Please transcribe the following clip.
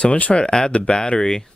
So I'm going to try to add the battery.